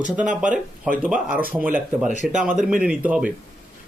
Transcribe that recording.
না পারে, হয়তোবা আরও সময় লাগতে পারে, সেটা আমাদের মেনে নিতে হবে।